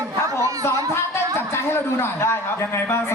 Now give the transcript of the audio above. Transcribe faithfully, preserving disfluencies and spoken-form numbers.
ครับผม สอนท่าเต้นจับใจให้เราดูหน่อย ได้ครับ ยังไงบ้าง